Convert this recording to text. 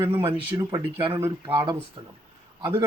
എന്ന് മനുഷ്യന് പഠിക്കാനുള്ളൊരു പാഠപുസ്തകം. അത്.